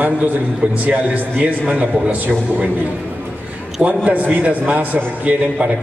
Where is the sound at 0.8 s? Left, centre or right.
Right.